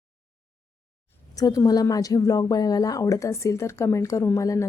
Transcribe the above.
जर तुम्हाला माझे व्लॉग बघायला आवडत असेल तर कमेंट करून मला.